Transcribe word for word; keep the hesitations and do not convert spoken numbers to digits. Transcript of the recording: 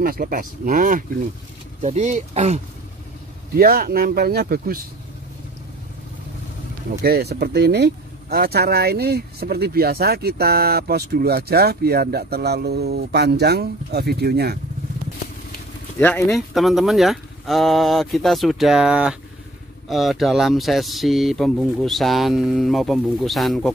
Mas, lepas. Nah, gini. Jadi uh, dia nempelnya bagus. Oke, seperti ini. E, cara ini seperti biasa kita pause dulu aja biar tidak terlalu panjang e, videonya. Ya, ini teman-teman ya, e, kita sudah e, dalam sesi pembungkusan, mau pembungkusan.